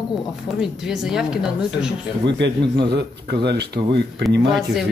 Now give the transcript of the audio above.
Могу оформить две заявки на одну и ту же услугу. Вы 5 минут назад сказали, что вы принимаете.